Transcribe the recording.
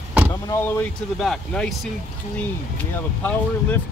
Coming all the way to the back, nice and clean. We have a power lift.